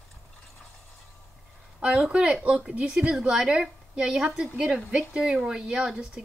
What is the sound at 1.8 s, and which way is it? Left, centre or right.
A woman's voice, centre.